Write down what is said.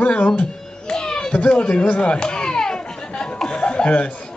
Round the building, wasn't I? Yes.